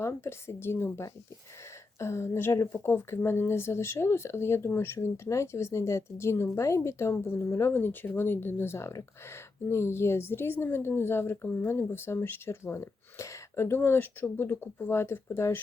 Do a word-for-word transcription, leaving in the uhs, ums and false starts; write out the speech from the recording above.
Памперси Dino Baby. На жаль, упаковки в мене не залишилось, але я думаю, що в інтернеті ви знайдете Dino Baby, там був намальований червоний динозаврик. Вони є з різними динозавриками, у мене був саме з червоним. Думала, що буду купувати в подальшому.